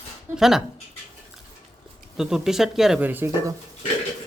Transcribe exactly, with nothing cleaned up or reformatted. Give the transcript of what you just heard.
છે ને? તો તું ટી શર્ટ ક્યારે પહેરીશ એ કે તો?